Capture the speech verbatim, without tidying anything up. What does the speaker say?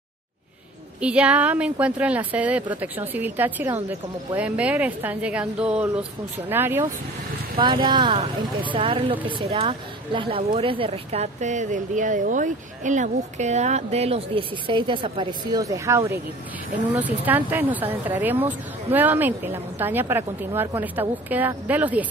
Y ya me encuentro en la sede de Protección Civil Táchira, donde, como pueden ver, están llegando los funcionarios para empezar lo que será las labores de rescate del día de hoy en la búsqueda de los dieciséis desaparecidos de Jáuregui. En unos instantes nos adentraremos nuevamente en la montaña para continuar con esta búsqueda de los dieciséis.